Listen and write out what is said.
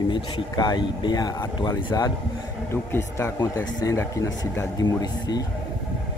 Ficar aí bem atualizado do que está acontecendo aqui na cidade de Murici.